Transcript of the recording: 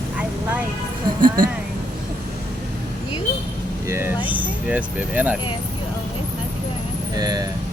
I like so much. You? Yes. Like it? Yes, babe. Enak. Yes, you always nasi goreng. Yeah.